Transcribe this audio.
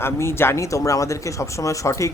আমি জানি তোমরা আমাদেরকে সবসময় সঠিক।